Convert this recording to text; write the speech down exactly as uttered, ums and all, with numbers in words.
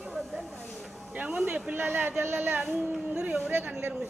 ఏముంది, పిల్లలే జల్లలే అందరూ ఎవరే కనలేరు.